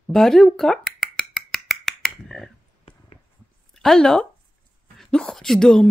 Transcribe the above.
Baryłka? Alo? No chodź do